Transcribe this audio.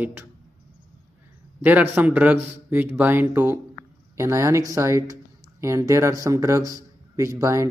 There are some drugs which bind to anionic site and there are some drugs which bind